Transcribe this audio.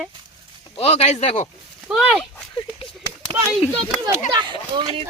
ও guys দেখো। ওই।